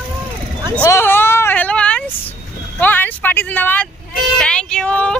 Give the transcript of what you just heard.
ओहो, हेलो अंश, ओ अंश पार्टी जिंदाबाद, thank you.